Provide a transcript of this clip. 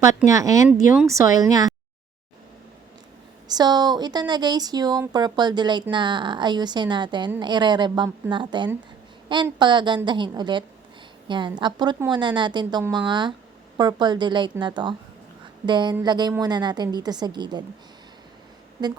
Pot niya and yung soil niya. So, ito na guys yung Purple Delight na ayusin natin, na ire-revamp natin, and pagagandahin ulit. Yan, uproot muna natin tong mga Purple Delight na to. Then, lagay muna natin dito sa gilid. Then,